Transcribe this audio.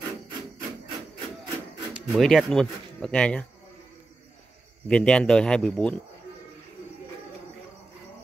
Mới đét luôn bác nghe nhá. Viền đen đời 214.